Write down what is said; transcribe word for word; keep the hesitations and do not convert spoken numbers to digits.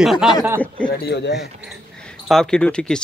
Ready हो जाए। आपकी ड्यूटी किस?